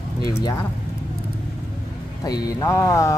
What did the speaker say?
Nhiều giá lắm. Thì nó.